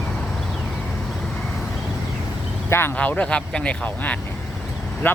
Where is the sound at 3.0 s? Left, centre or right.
Centre.